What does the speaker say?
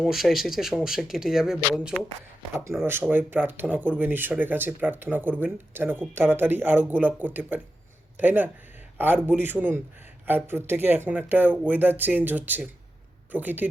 সমস্যা এসেছে, সমস্যা কেটে যাবে। বরঞ্চ আপনারা সবাই প্রার্থনা করবেন, ঈশ্বরের কাছে প্রার্থনা করবেন যেন খুব তাড়াতাড়ি আরোগ্য লাভ করতে পারি, তাই না? আর বলি শুনুন, আর প্রত্যেকে এখন একটা ওয়েদার চেঞ্জ হচ্ছে, প্রকৃতির।